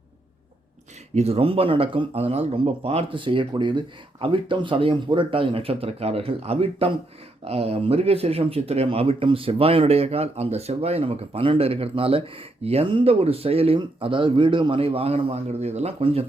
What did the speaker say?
இது ரொம்ப நடக்கும். அதனால் ரொம்ப பார்த்து செய்யக்கூடியது. அவிட்டம் சதயம் பூரட்டாதி நட்சத்திரக்காரர்கள். அவிட்டம் மிருகசீரிஷம் சித்திரம் அவிட்டம் செவ்வாயினுடைய கால். அந்த செவ்வாய் நமக்கு 12 இருக்கிறதுனால எந்த ஒரு செயலையும், அதாவது வீடு மனை வாகனம் வாங்குறது இதெல்லாம் கொஞ்சம்